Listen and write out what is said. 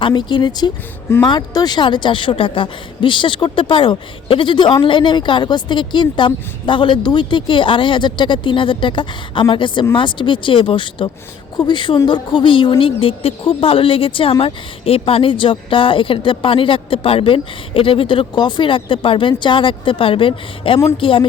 আমি কিনেছি মাত্র 450 টাকা। বিশ্বাস করতে পারো, এটা যদি অনলাইনে আমি কারো কাছ থেকে কিনতাম তাহলে 2 থেকে 2,500 টাকা, 3,000 টাকা আমার কাছে মাস্ট বি চেয়ে বসতো। খুবই সুন্দর, খুবই ইউনিক, দেখতে খুব ভালো লেগেছে আমার এই পানির জগটা। এখানে পানি রাখতে পারবেন, এটার ভিতরে কফি রাখতে পারবেন, চা রাখতে পারবেন। এমনকি আমি